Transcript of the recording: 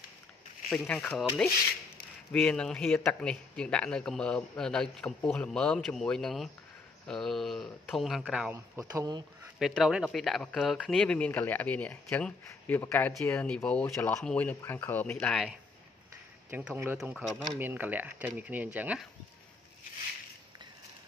ពេញខាងក្រោមនេះវានឹងហៀទឹកនេះយើងដាក់នៅកម្រើមនៅកម្ពស់ល្មមជាមួយនឹងធុងខាងក្រោមព្រោះធុងពេត្រូនេះដល់ពេលដាក់បកើគ្នាវាមានកលៈវានេះអញ្ចឹងវាបង្កើតជានីវ៉ូចន្លោះមួយនៅខាងក្រោមនេះដែរអញ្ចឹងធុងលើធុងក្រោមហ្នឹងមានកលៈចេញពីគ្នាអញ្ចឹងណា។